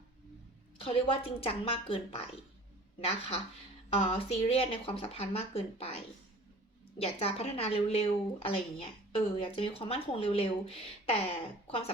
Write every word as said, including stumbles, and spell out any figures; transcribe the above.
เขาเรียกว่าจริงจังมากเกินไป นะคะเอ่อซีเรียสในความสัมพันธ์มากเกินไป อยากจะพัฒนาเร็วๆ อะไรอย่างเงี้ย เออ อยากจะมีความมั่นคงเร็วๆ แต่ความสัม